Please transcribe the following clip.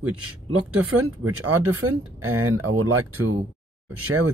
which look different, which are different, and I would like to share with